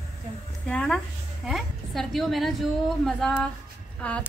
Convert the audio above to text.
सिराना है। सर्दियों में ना जो मज़ा आग।